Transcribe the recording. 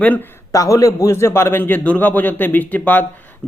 তাহলে বুঝতে পারবেন যে দুর্গাপুজোতে বৃষ্টিপাত।